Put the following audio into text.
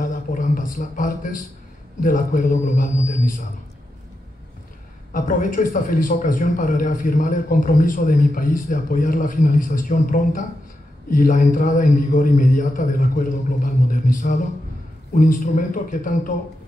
Por ambas partes del Acuerdo Global Modernizado. Aprovecho esta feliz ocasión para reafirmar el compromiso de mi país de apoyar la finalización pronta y la entrada en vigor inmediata del Acuerdo Global Modernizado, un instrumento que tanto